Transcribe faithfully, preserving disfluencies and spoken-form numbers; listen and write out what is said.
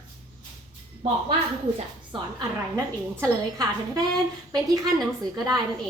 บอกว่าคุณครูจะสอนอะไรนั่นเองเฉลยค่ะแทนเป็นที่คั่นหนังสือก็ได้นั่นเอง